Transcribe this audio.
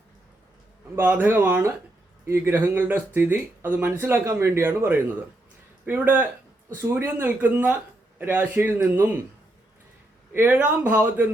ബാധകമാണ് ഈ ഗ്രഹങ്ങളുടെ സ്ഥിതി. അത് മനസ്സിലാക്കാൻ വേണ്ടിയാണ് പറയുന്നത്. ഇവിടെ സൂര്യൻ നിൽക്കുന്ന രാശിയിൽ നിന്നും ഏഴാം ഭാവത്തിൽ.